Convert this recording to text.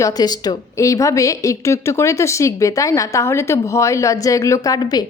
যথেষ্ট। এইভাবে একটু একটু করে তো শিখবে, তাই না? তাহলে তো ভয় লজ্জা এগুলো কাটবে।